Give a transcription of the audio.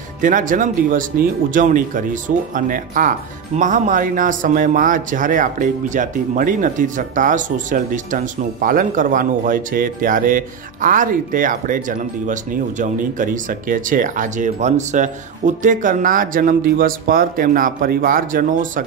તેના જન્મદિવસની ઉજવણી કરીશું. અને આ મહામારીના સમયમાં જ્યારે આપણે એકબીજાથી મળી નથી શકતા, સોશિયલ ડિસ્ટન્સનું પાલન કરવાનું હોય છે, ત્યારે આ રીતે આપણે જન્મદિવસની ઉજવણી કરી શકીએ છીએ. આજે વંશ ઉત્તેકરના જન્મદિવસ પર તેમના પરિવારજનો,